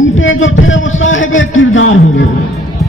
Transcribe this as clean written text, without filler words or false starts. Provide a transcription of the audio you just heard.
झूठे जो थे वो साहिब किरदार हो गए।